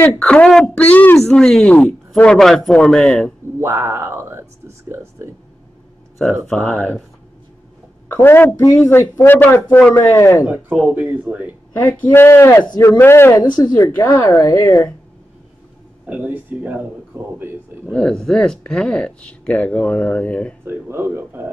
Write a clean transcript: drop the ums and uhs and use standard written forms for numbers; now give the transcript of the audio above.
Cole Beasley, 4x4 man. Wow, that's disgusting. It's at a 5. Cole Beasley, 4x4 man. But Cole Beasley. Heck yes, your man. This is your guy right here. At least you got him a Cole Beasley. What is this patch got going on here? It's a logo patch.